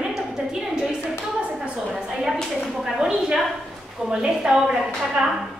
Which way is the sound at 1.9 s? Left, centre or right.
Centre.